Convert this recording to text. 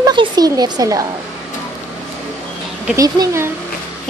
Makisilip sa loob. Good evening, ah.